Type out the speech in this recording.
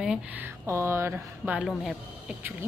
में और बालों में एक्चुअली।